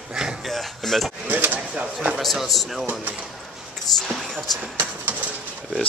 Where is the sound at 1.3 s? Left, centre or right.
Right.